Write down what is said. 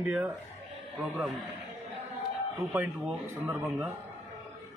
India programme 2.0 సందర్భంగా.